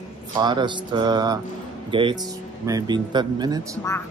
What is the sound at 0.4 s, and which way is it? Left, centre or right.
Speech, centre.